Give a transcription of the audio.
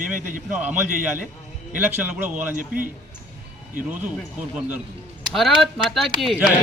ఏమైతే చెప్పినా అమలు చేయాలి, ఎలక్షన్లు కూడా పోవాలని చెప్పి ఈరోజు కోరుకోవడం జరుగుతుంది. భారత్ మాతాకి.